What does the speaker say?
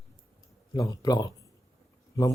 ลองปลอก มะ